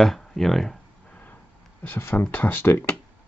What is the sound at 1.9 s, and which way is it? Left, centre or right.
Speech, left.